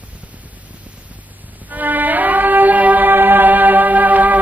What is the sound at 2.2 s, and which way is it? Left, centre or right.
Music, right.